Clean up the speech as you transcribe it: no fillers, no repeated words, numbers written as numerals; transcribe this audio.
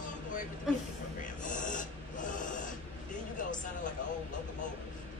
On board with the gifted program. There you go, sounding like an old locomotive.